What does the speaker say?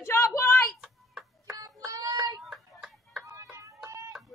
Good job, White! Good job, White!